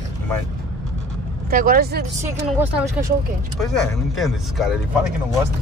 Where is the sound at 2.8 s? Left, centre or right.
Centre.